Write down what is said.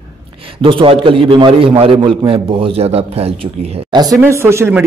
दोस्तों, आजकल ये बीमारी हमारे मुल्क में बहुत ज़्यादा फैल चुकी है। ऐसे में सोशल मीडिया।